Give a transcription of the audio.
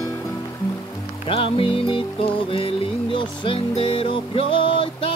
Caminito del indio, sendero que hoy está.